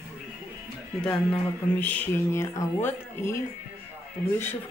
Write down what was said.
данного помещения. А вот и вышивка.